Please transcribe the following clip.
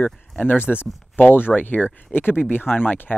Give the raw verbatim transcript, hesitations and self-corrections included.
And there's this bulge right here. It could be behind my cab.